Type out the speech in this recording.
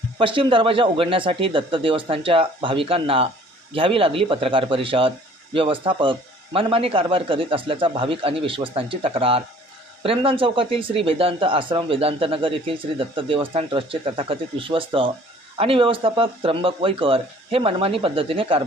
पश्चिम दरवाजा उघडण्यासाठी दत्त देवस्थानच्या भाविकांना घ्यावी लागली पत्रकार परिषद. व्यवस्थापक मनमानी कारभार करीत असल्याचा भाविक आणि विश्वस्तांची तक्रार. प्रेमदान चौकातील श्री वेदांत आश्रम, वेदांतनगर येथील श्री दत्त देवस्थान ट्रस्टचे तथाकथित विश्वस्त आणि व्यवस्थापक त्र्यंबक वैकर हे मनमानी पद्धतीने कारभार.